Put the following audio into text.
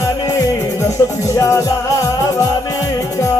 રસ પિયાલા.